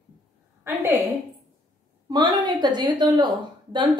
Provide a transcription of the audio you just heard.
అంటే మానవుని యొక్క జీవితంలో దంత